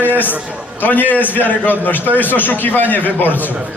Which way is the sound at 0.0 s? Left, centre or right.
Left.